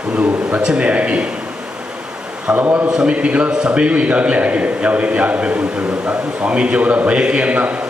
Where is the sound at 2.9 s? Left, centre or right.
Centre.